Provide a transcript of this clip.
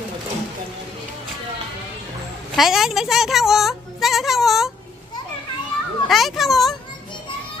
来来，你们三个看我，三个看我，来看我。